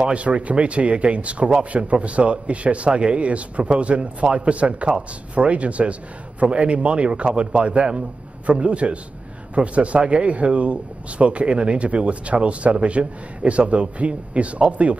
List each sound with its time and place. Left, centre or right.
0.0 s a man's voice: right